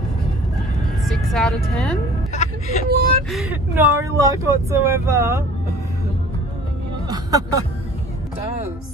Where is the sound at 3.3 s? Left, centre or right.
Centre.